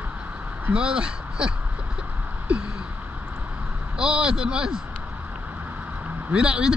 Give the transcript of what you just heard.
No es. Oh, ese no es. Mira, ¿viste?